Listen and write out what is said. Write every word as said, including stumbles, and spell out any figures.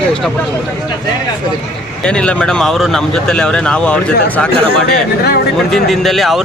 ಇಷ್ಟಪಡ್ತೀನಿ. ಏನಿಲ್ಲ ಮೇಡಮ್, ಅವರು ನಮ್ಮ ಜೊತೆಲಿ ಅವರೇ, ನಾವು ಅವ್ರ ಜೊತೆ ಸಹಕಾರ ಮಾಡಿ ಮುಂದಿನ ದಿನದಲ್ಲಿ ಅವ್ರ.